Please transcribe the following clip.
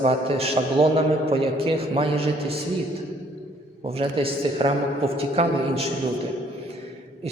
Шаблонами, по яких має жити світ, бо вже десь з цих рамок повтікали інші люди. І